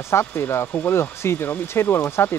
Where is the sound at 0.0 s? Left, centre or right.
Left.